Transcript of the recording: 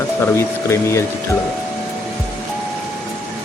Service ക്രമീകരിച്ചിട്ടുള്ളത്.